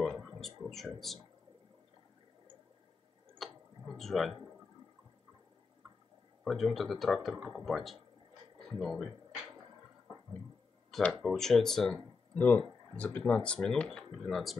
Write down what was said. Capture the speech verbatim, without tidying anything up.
У нас получается. Вот жаль. Пойдем тогда трактор покупать. Новый. Так, получается, ну, за пятнадцать минут, двенадцать.